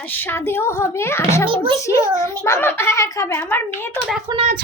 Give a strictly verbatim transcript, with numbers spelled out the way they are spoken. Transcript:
আর স্বাদেও হবে আশা করছি। মামা হ্যাঁ হ্যাঁ খাবে। আমার মেয়ে তো দেখো না।